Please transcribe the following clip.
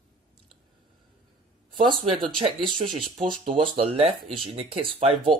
First, we have to check this switch is pushed towards the left, which indicates 5 volt.